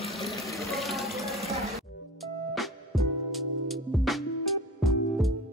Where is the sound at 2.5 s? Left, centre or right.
Centre.